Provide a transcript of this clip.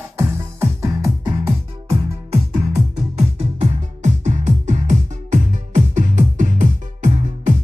(no speech)